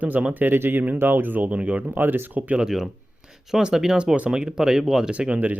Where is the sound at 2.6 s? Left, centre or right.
Centre.